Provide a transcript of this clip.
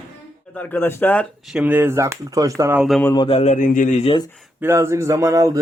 Evet arkadaşlar, şimdi Zakzuk Toys'tan aldığımız modelleri inceleyeceğiz. Birazcık zaman aldı.